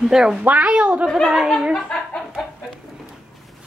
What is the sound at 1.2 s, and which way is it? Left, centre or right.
Laughter, centre.